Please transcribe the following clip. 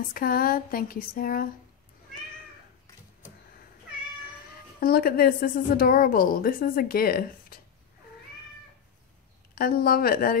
Card. Thank you, Sarah. And look at this. This is adorable. This is a gift. I love it. That